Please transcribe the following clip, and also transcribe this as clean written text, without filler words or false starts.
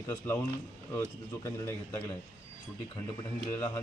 निकष लावून तिथे जो काही निर्णय घेतला गेला आहे, शेवटी खंडपीठाने दिलेला हा.